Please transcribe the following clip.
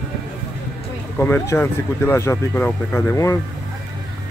Comercianții cu utilaje apicole au plecat de mult.